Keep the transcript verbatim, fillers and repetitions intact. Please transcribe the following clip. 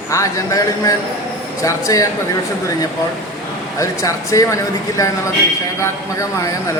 ആ അജണ്ടകളിന്മേൽ ചർച്ച ചെയ്യാൻ പ്രതിപക്ഷം തുടങ്ങിയപ്പോൾ അതൊരു ചർച്ചയും അനുവദിക്കില്ല എന്നുള്ള നിഷേധാത്മകമായ നില.